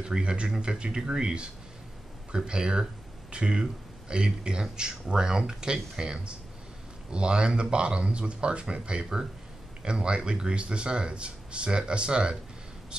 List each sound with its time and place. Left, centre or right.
0.0 s speech: right